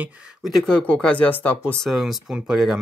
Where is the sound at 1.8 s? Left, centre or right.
Centre.